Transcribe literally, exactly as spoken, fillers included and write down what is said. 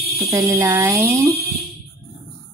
तो पहले लाइन।